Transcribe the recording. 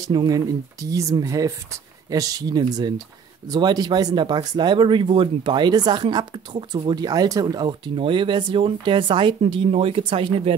In diesem Heft erschienen sind. Soweit ich weiß, in der Bugs Library wurden beide Sachen abgedruckt, sowohl die alte und auch die neue Version der Seiten, die neu gezeichnet werden.